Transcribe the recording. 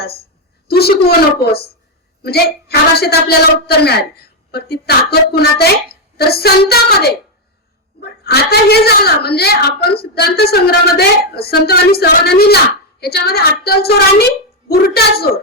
तू शिकवू नकोस. म्हणजे ह्या भाषेत आपल्याला उत्तर मिळाले. पण ती ताकद कुणात आहे? तर संतामध्ये. आता हे झालं म्हणजे आपण सिद्धांत संग्रहामध्ये संतवाणी श्रवण आणि लाभ, ह्याच्यामध्ये अट्टल चोर आणि बुरटा चोर.